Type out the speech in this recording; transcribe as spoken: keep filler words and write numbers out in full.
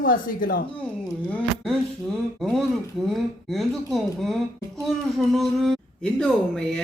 வாசிக்கலாம். இயேசு யாருக்கு எதுக்காக உட்கார சொன்னாரு? இந்த உவமையை.